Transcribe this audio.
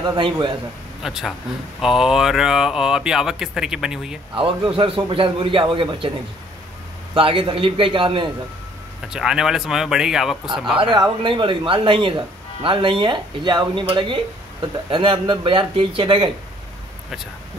नहीं बोया सर। अच्छा, और अभी आवक किस तरह की बनी हुई है? आवक तो सर 150 बोरी की आवक है बच्चे की, तो आगे तकलीफ का ही काम है सर। अच्छा, आने वाले समय में बढ़ेगी आवक को संभावना? अरे आवक नहीं बढ़ेगी, माल नहीं है सर, माल नहीं है इसलिए आवक नहीं बढ़ेगी। तो अपने बाजार तेज चले गए। अच्छा।